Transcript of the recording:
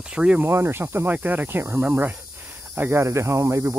3-in-1 or something like that. I can't remember. I got it at home. Maybe